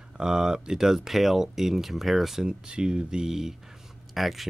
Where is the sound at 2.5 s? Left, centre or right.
Centre.